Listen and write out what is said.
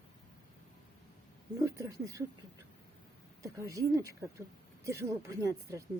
Ну, страшний суд тут. Така жіночка, тут тяжело понять страшний.